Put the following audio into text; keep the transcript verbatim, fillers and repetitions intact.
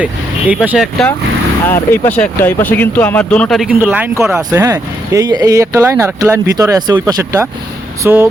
এই পাশে একটা আর এই পাশে একটা, এই পাশে কিন্তু আমার দোনোটারই কিন্তু লাইন করা আছে। হ্যাঁ, এই এই একটা লাইন আর একটা লাইন ভিতরে আছে ওই পাশেরটা। সো।